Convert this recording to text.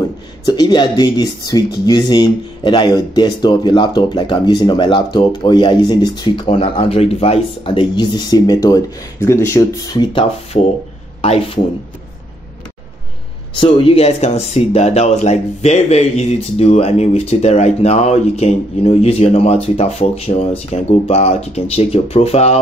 So if you are doing this tweak using either your desktop, your laptop, like I'm using on my laptop, or you are using this tweak on an Android device and then use the same method, it's going to show Twitter for iPhone. So you guys can see that that was like very, very easy to do. I mean, with Twitter right now, you can, use your normal Twitter functions. You can go back, you can check your profile.